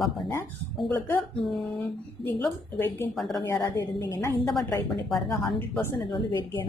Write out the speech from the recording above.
பண்ணேன். உங்களுக்கு நீங்களும் வெயிட் கெயின் பண்ணுறவங்க யாராவது இருந்தீங்கன்னா இந்த மாதிரி ட்ரை பண்ணி பாருங்கள். 100% இது வந்து வெயிட் கெயின்.